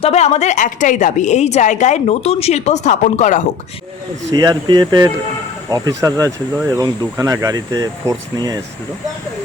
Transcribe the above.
তবে আমাদের একটাই দাবি, এই জায়গায় নতুন শিল্প স্থাপন করা হোক। সিআরপিএফের অফিসাররা ছিল এবং দুখানা গাড়িতে ফোর্স নিয়ে এসেছিল।